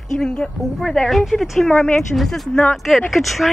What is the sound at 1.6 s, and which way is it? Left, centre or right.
Speech, centre.